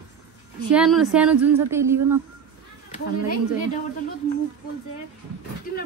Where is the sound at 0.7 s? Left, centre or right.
Centre.